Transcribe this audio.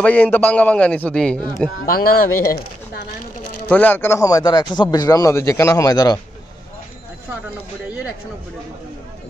ভাই, ইন তো ভাঙ্গা ভাঙ্গা নিছো দি। ভাঙ্গা না বে। তইলে আর এক্কানা হমাই ধরো, 124 গ্রাম ন দে, যেক্কানা হমাই ধরো। 198 টাকা, 190 টাকা।